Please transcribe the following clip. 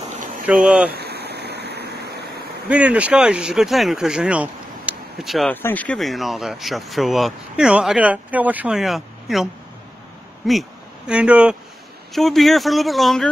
So, being in disguise is a good thing because, you know, it's Thanksgiving and all that stuff. So, you know, I gotta watch my, you know, me. And, so we'll be here for a little bit longer.